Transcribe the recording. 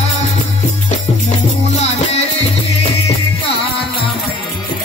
మూలమెరిగి కాలమయ్యా.